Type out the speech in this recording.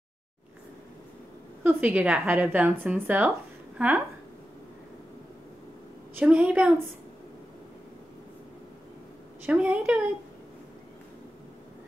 Who figured out how to bounce himself, huh? Show me how you bounce. Show me how you do it.